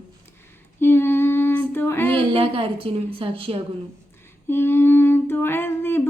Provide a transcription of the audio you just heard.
നീ എല്ലാ കാര്യത്തിനും സാക്ഷിയാകുന്നു. إن تعذبهم.